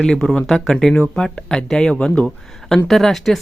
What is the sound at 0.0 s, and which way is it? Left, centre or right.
Speech, centre.